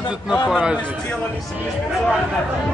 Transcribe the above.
На праздник. Сделали себе специально.